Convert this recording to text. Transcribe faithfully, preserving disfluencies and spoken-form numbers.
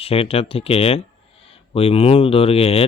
সেটা থেকে ওই মূল দৈর্ঘ্যের।